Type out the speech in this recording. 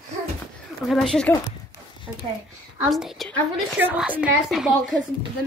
Okay, let's just go. Okay. I'm gonna show off the messy ball because the